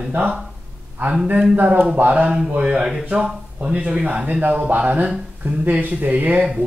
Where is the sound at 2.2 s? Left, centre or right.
Centre.